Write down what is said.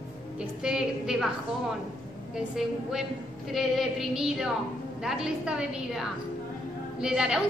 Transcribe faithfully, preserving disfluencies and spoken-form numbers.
Que esté de bajón, que se encuentre deprimido, darle esta bebida. Le dará un